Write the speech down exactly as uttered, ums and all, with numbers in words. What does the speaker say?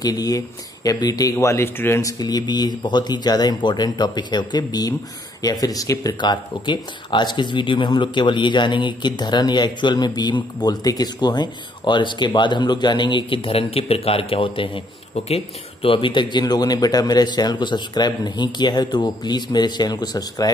के लिए या बीटेक वाले स्टूडेंट्स के लिए भी बहुत ही ज़्यादा इंपॉर्टेंट टॉपिक है। ओके, बीम या फिर इसके प्रकार। ओके, आज के इस वीडियो में हम लोग केवल ये जानेंगे कि धरन या एक्चुअल में बीम बोलते किसको हैं और इसके बाद हम लोग जानेंगे कि धरन के प्रकार क्या होते हैं। ओके, तो अभी तक जिन लोगों ने बेटा मेरे इस चैनल को सब्सक्राइब नहीं किया है तो वो प्लीज़ मेरे चैनल को सब्सक्राइब।